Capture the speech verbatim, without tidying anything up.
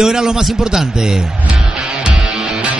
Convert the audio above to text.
Lograr lo más importante.